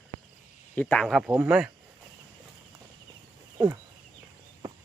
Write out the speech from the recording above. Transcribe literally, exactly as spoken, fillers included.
ติดตามครับผมมา